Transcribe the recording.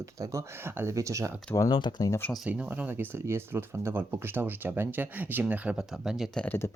Do tego, ale wiecie, że aktualną, tak najnowszą seryjną erą tak jest Lód van de Wol. Bo Kryształ Życia będzie, Zimna Herbata będzie, TRDP.